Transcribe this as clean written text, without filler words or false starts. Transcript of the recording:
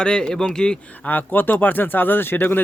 এবং কি কত পার্সেন্ট চার্জ আছে সেটা কিন্তু।